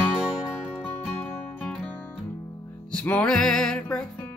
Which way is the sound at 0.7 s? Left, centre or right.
Centre.